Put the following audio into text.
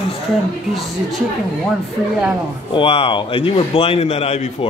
10 pieces of chicken, one free add-on. Wow, and you were blind in that eye before.